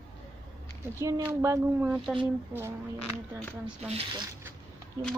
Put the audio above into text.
At yun yung bagong mga tanim ko, yung transplant ko. Yung